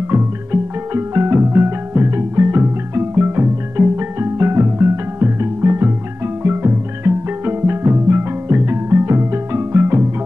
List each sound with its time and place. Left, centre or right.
0.1 s music: right